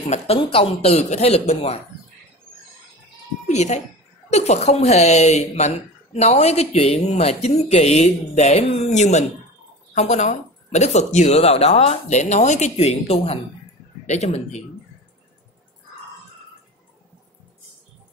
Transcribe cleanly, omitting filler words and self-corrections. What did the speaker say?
Mà tấn công từ cái thế lực bên ngoài. Quý vị thấy Đức Phật không hề mà nói cái chuyện mà chính trị để như mình, không có nói, mà Đức Phật dựa vào đó để nói cái chuyện tu hành để cho mình hiểu.